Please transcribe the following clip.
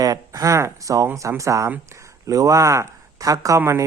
85233 หรือว่าทักเข้ามาใน